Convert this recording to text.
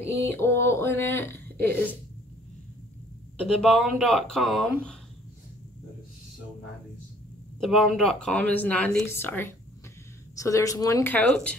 Oil in it. It is thebalm.com. That is so 90s. Thebalm.com is 90s, sorry. So there's one coat.